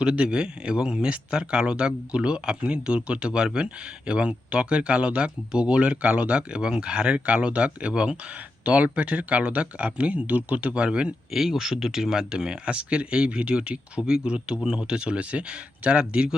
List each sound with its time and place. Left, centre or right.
0.0 s speech: centre
11.3 s speech: centre; by 16.3 s right